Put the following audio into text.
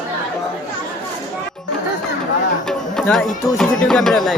हा, इथून CCTV camera.